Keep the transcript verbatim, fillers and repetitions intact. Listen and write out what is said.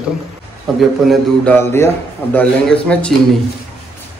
तो अभी अपन ने दूध डाल दिया, अब डाल लेंगे इसमें चीनी।